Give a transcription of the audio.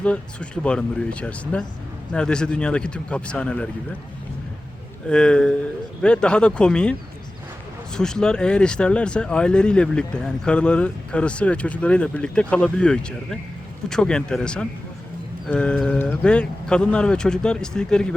Suçlu barındırıyor içerisinde. Neredeyse dünyadaki tüm hapishaneler gibi. Ve daha da komiği, suçlular eğer isterlerse aileleriyle birlikte, yani karıları, karısı ve çocuklarıyla birlikte kalabiliyor içeride. Bu çok enteresan. Ve kadınlar ve çocuklar istedikleri gibi.